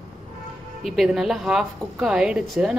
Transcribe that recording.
இப்போ இது நல்லா ஹாஃப் குக் ஆயிடுச்சு.